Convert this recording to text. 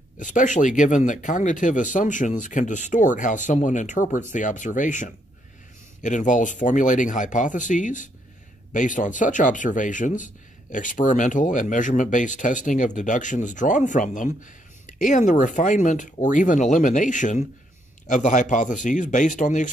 especially given that cognitive assumptions can distort how someone interprets the observation. It involves formulating hypotheses based on such observations, experimental and measurement-based testing of deductions drawn from them, and the refinement or even elimination of the hypotheses based on the